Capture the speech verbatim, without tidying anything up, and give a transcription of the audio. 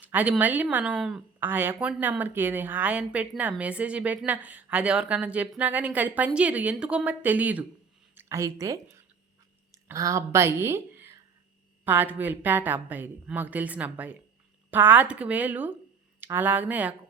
అది మళ్ళీ మనం ఆ అకౌంట్ నెంబర్కి ఏది హాయ్ అని పెట్టినా, మెసేజ్ పెట్టినా, అది ఎవరికైనా చెప్పినా కానీ ఇంకా అది పనిచేయదు. ఎందుకో మరి తెలియదు. అయితే ఆ అబ్బాయి పాతిక వేలు, పేట అబ్బాయిది, మాకు తెలిసిన అబ్బాయి, పాతిక వేలు అలాగనే.